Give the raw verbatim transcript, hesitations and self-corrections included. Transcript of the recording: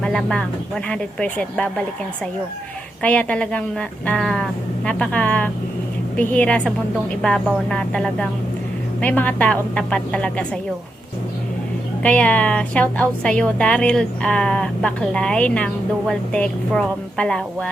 Malamang one hundred percent babalik yan sa'yo. Kaya talagang na, na, napaka bihira sa mundong ibabaw na talagang may mga taong tapat talaga sa'yo. Kaya shout out sa'yo, Daryl uh, Baklay ng Dual Tech from Palawan.